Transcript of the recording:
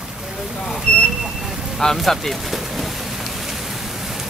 啊，50折。